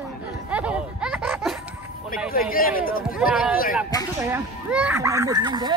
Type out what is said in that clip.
Hôm nay hôm qua làm quá sức rồi em. Hôm nay mệt nhanh thế.